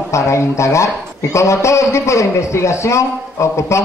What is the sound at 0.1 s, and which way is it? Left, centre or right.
A man's voice, left.